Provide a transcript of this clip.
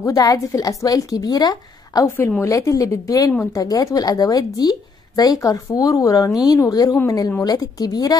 موجودة عادي في الأسواق الكبيرة أو في المولات اللي بتبيع المنتجات والأدوات دي زي كارفور ورنين وغيرهم من المولات الكبيرة.